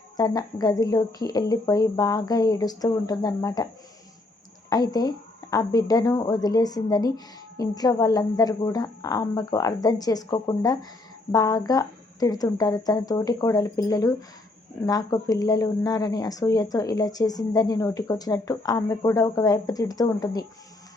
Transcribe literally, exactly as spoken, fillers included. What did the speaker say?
తన గదిలోకి వెళ్ళిపోయి బాగా ఏడుస్తూ ఉంటుందన్నమాట. అయితే ఆ బిడ్డను వదిలేసిందని ఇంట్లో వాళ్ళందరూ కూడా ఆమెకు అర్థం చేసుకోకుండా బాగా తిడుతుంటారు. తన తోటి కోడలు పిల్లలు నాకు పిల్లలు ఉన్నారని అసూయతో ఇలా చేసిందని నోటికొచ్చినట్టు ఆమె కూడా ఒకవైపు తిడుతూ ఉంటుంది.